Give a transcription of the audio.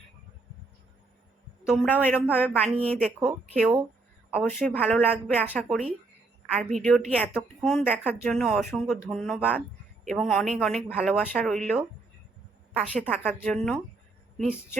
তোমরাও এরমভাবে বানিয়ে দেখো, খেয়েও অবশ্যই ভালো লাগবে আশা করি। আর ভিডিওটি এতক্ষণ দেখার জন্য অসংখ্য ধন্যবাদ এবং অনেক অনেক ভালোবাসা রইল পাশে থাকার জন্য। নিশ্চয়।